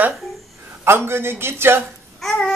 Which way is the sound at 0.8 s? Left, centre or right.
Right.